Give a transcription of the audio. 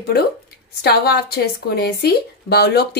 ఇప్పుడు stove off చేసుకునేసి బౌల్లోకి.